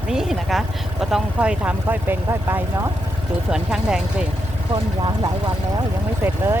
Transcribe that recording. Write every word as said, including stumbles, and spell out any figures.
นี้นะคะ ก็ต้องค่อยทำค่อยเป็นค่อยไปเนาะดูสวนช้างแดงสิต้นยางหลายวันแล้วยังไม่เสร็จเลย